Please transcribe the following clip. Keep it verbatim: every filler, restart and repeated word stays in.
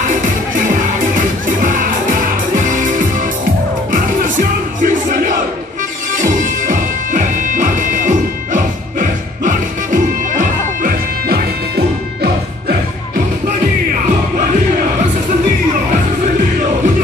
¡Atención! ¡Sí, señor! Un, dos, tres, march. Un, dos, tres, march. Un, dos, tres, march. Un, dos, tres. ¡Compañía! ¡Compañía! ¡Brazo extendido! ¡Brazo extendido!